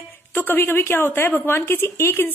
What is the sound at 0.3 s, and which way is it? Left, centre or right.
A woman's voice, left.